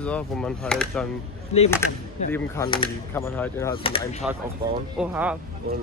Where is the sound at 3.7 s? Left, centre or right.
Centre.